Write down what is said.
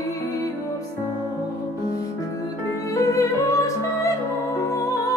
없어 그 귀하신.